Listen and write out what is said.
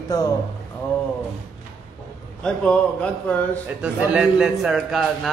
Ito. Oh. Hi po, God first. Ito si Letlet Circle na.